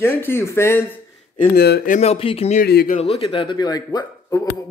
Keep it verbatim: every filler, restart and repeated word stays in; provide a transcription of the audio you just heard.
Guarantee you fans in the M L P community are gonna look at that. They'll be like, what?